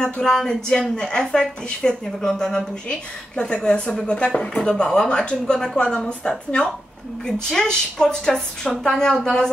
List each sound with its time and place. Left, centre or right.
0.0 s speech: centre